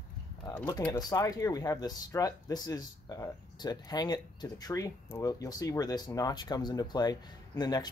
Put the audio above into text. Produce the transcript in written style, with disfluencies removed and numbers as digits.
Looking at the side here, we have this strut. This is to hang it to the tree. You'll see where this notch comes into play in the next